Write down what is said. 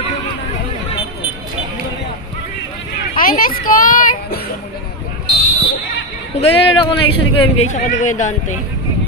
Ay, may score! Ang ganda na lang connection ni Kuya MJ tsaka ni Kuya Dante.